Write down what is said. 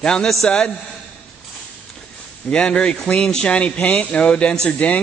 Down this side, again, very clean, shiny paint, no dents or dings.